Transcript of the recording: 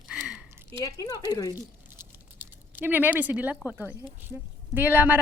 એ Kino કર્યો એની? એમને ABCD લખો તો દિલ અમારા.